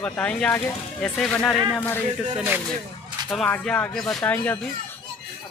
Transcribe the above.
बताएंगे आगे, ऐसे ही बना रहना हमारे यूट्यूब चैनल में। तो हम आगे आगे बताएंगे अभी।